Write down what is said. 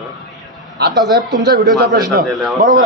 आता साहेब, तुमच्या व्हिडिओचा प्रश्न बरोबर.